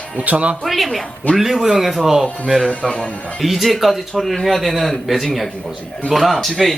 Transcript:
5,000원? 올리브영. 올리브영에서 구매를 했다고 합니다. 이제까지 처리를 해야 되는 매직약인 거지. 이거랑 집에